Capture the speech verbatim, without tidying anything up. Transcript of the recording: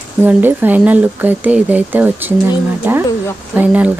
ఇదిగోండి, final look అయితే ఇదైతే వచ్చిందనమాట ఫైనల్.